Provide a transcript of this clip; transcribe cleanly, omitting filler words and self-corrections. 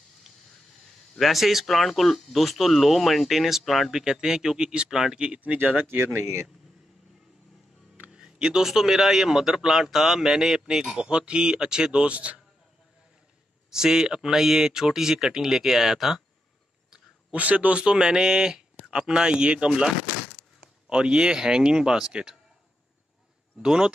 वैसे इस प्लांट को दोस्तों low maintenance plant भी कहते हैं, क्योंकि इस प्लांट की इतनी ज़्यादा केयर नहीं है। ये दोस्तों मेरा ये मदर प्लांट था, मैंने अपने एक बहुत ही अच्छे दोस्त से अपना ये छोटी सी कटिंग लेके आया था। उससे दोस्तों मैंने अपना ये गमला और ये हैंगिंग बास्केट दोनों।